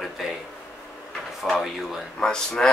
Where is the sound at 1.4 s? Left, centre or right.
Centre.